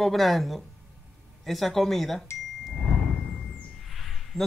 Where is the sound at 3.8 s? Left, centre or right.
Centre.